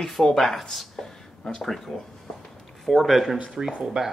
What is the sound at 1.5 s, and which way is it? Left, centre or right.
Speech, centre.